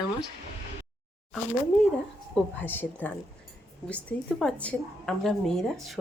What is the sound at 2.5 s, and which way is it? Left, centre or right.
A woman's voice, centre.